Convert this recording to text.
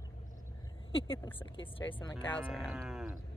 He looks like he's chasing the cows around.